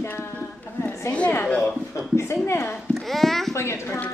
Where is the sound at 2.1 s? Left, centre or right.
Left.